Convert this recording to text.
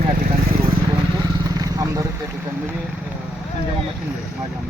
या ठिकाणी सुरू होती, परंतु आमदारच त्या ठिकाणी म्हणजे संजय मामा शिंदे, माजी आमदार.